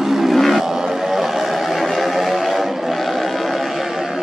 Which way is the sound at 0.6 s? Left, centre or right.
Centre.